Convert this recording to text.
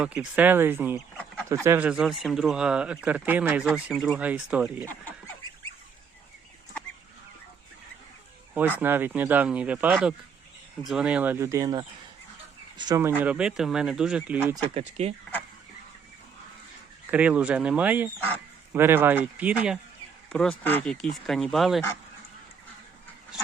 Років селезні, то це вже зовсім друга картина і зовсім друга історія. Ось навіть недавній випадок, дзвонила людина, що мені робити, в мене дуже клюються качки, крил уже немає, виривають пір'я, просто як якісь канібали.